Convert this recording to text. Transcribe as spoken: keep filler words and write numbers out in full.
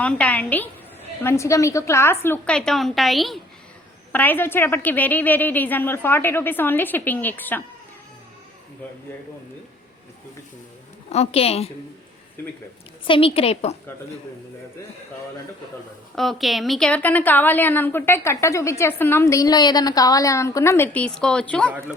బాగుంటాయండి. మంచిగా మీకు క్లాస్ లుక్ అయితే ఉంటాయి. ప్రైస్ వచ్చేటప్పటికి very very reasonable, forty rupees only, shipping extra. ఇంకా ఈ ఐటమ్ ఉంది, ఇది చూపించింది కదా. Okay. Semi crepe. Semi crepe. కట్ట చూపించింది, లేకపోతే కావాలంటే కుట్టాలు పెడదాం. ఓకే, మీకు ఎవరికైనా కావాలి అని అనుకుంటే కట్ట చూపించేస్తున్నాం. దీనిలో ఏదైనా కావాలి అని అనుకున్నా మీరు తీసుకోవచ్చు. వాటిలో.